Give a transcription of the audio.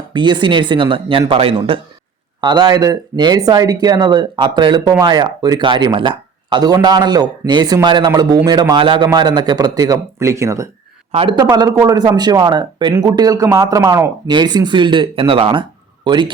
BSc nursing എന്ന് ഞാൻ പറയുന്നുണ്ട്. അതായത് നേഴ്സായിരിക്കുക എന്നത് അത്ര എളുപ്പമായ ഒരു കാര്യമല്ല. അതുകൊണ്ടാണല്ലോ നേഴ്സുമാരെ നമ്മൾ ഭൂമിയുടെ മാലാഖമാരെന്നൊക്കെ പ്രത്യേകം വിളിക്കുന്നത്. അടുത്ത പലർക്കുള്ളൊരു സംശയമാണ്, പെൺകുട്ടികൾക്ക് മാത്രമാണോ നേഴ്സിംഗ് ഫീൽഡ് എന്നതാണ്. ഒരിക്കലും.